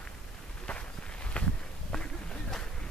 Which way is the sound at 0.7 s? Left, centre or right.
Left.